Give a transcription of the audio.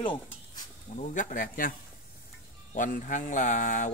Luôn, núi rất là đẹp nha. Hoành thân là.